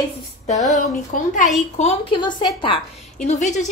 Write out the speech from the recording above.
Estão? Me conta aí como que você tá. E no vídeo de